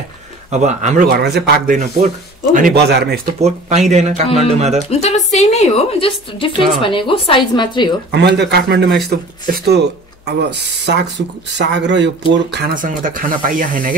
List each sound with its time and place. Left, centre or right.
0.5 s speech: right
3.3 s speech: right
4.9 s a woman's voice: left
8.1 s speech: right